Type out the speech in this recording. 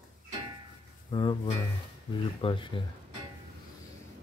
Hoppa, bijou parça.